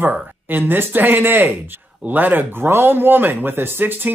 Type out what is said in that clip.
In this day and age, let a grown woman with a 16